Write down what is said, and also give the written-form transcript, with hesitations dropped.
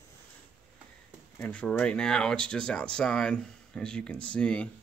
And for right now, it's just outside, as you can see.